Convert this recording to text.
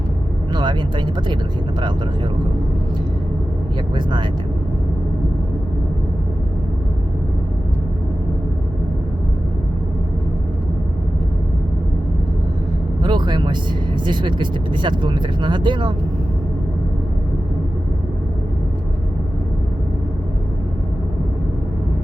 Ну, а він то й не потрібен згідно правил дорожнього руху, як ви знаєте. Рухаємось зі швидкістю 50 км на годину.